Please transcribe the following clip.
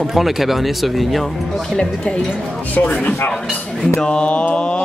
On prend le Cabernet Sauvignon. Ok, la bouteille. Sorry, out. Non.